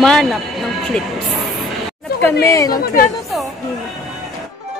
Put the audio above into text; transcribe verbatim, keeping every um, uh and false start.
Manap ng clips. Hanap kami ng clips.